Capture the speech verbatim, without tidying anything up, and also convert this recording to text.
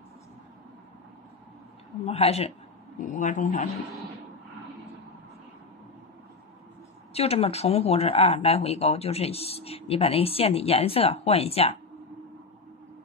我们还是五个中长针，就这么重复着啊，来回钩，就是你把那个线的颜色换一下。